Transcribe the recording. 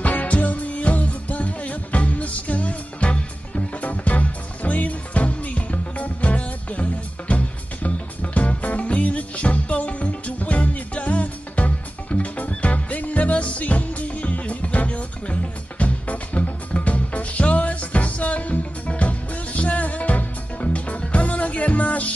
Tell me of a pie up in the sky, waiting for me when I die. The minute you're born to when you die, they never seem to hear you when you cry. Sure as the sun will shine, I'm gonna get my.